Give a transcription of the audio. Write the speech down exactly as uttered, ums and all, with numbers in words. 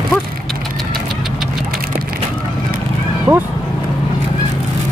Hus. Hus.